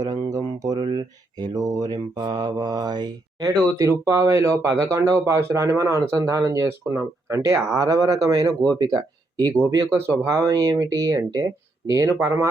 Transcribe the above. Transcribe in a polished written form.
రంగం పొరుల్ ఎలోరెంపావాయ్. నేడు తిరుప్పావైలో 11వ పాశురాన్ని మనం అనుసంధానం చేసుకున్నాం. అంటే ఆరవ రకమైన గోపిక. ఈ గోపి యొక్క స్వభావం ఏమిటి అంటే, నేను.